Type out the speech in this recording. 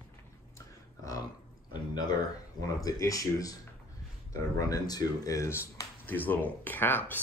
Another one of the issues that I run into is these little caps.